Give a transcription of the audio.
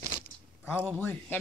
Probably.